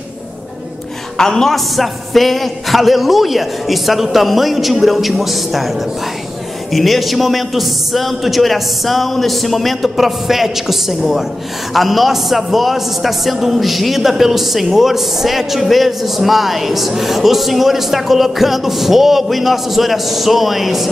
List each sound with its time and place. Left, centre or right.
1.1 s a woman's voice: centre